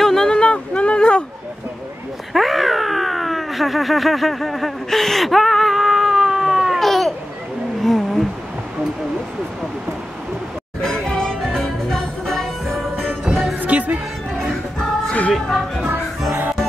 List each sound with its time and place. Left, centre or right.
0.0 s a sound: centre
2.3 s a sound: centre
7.8 s roaring cats: centre
10.8 s music: centre
13.6 s music: right
15.3 s music: centre
16.3 s fowl: right